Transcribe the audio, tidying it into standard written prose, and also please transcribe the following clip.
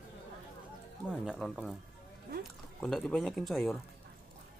Banyak lontongnya. Kok ndak dibanyakin sayur?